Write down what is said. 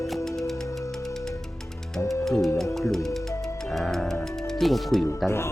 ลองขลุ่ย ลองขลุ่ย ที่ยังขลุ่ยอยู่ด้านหลัง